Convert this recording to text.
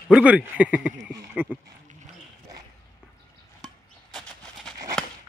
ఉరుకురి.